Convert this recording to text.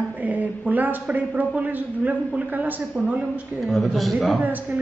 Πολλά σπρέι πρόπολης δουλεύουν πολύ καλά σε πονόλαιμους και Δεν το συζητάω.